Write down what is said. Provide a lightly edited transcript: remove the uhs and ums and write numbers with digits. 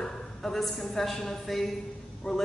Of this confession of faith or